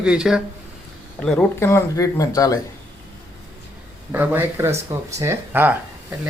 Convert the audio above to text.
ગઈ છે, એટલે રૂટ કેનાલની ટ્રીટમેન્ટ ચાલે છે, બરાબર. માઇક્રોસ્કોપ છે. હા. એટલે.